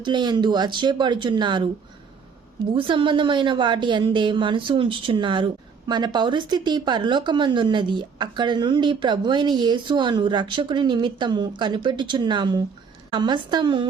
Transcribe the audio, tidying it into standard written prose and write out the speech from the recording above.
యందు అతిశయపడుచున్నారు. భూ సంబంధమైన వాటి యందే మనసు ఉంచుచున్నారు. మన పౌరస్థితి పరలోకమందున్నది. అక్కడ నుండి ప్రభువైన యేసు అను రక్షకుని నిమిత్తము కనిపెట్టుచున్నాము. సమస్తము.